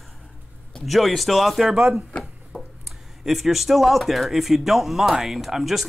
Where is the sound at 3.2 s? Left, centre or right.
Centre.